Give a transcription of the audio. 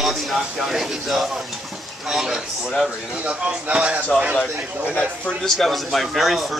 Gets knocked down and gives up, whatever, you know. So I was like, and this guy was my very first.